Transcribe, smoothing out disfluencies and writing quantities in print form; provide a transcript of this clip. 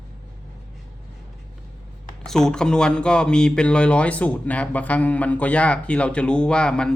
สูตรคำนวณก็มีเป็นร้อยๆสูตรนะครับ บางครั้งมันก็ยากที่เราจะรู้ว่ามัน